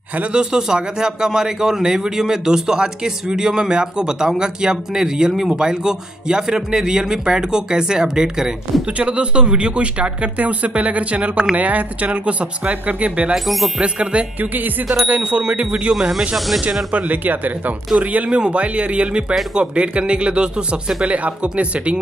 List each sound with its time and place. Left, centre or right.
0.2 s a man's voice: centre
13.3 s speech: centre
13.7 s speech: right
14.4 s speech: right
15.9 s a man's voice: centre
16.9 s speech: right